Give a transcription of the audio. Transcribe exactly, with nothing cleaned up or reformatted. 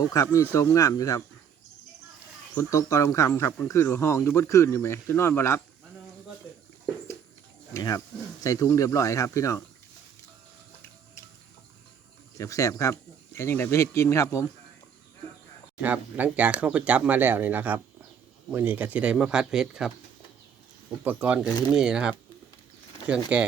ครับมีต้มงามอยู่ครับ ฝนตกตอนค่ำๆครับกลางคืนห้องอยู่บนคืนอยู่ไหมจะนอนบ่หลับ นี่ครับ ใส่ถุงเรียบร้อยครับ พี่น้อง แซ่บๆครับเดี๋ยวยังไงไปเฮ็ดกินครับผม ครับ หลังจากเข้าไปจับมาแล้วนี่นะครับ มื้อนี้ก็สิได้มาผัดเผ็ดครับ อุปกรณ์ก็สิมีนะครับ เครื่องแกง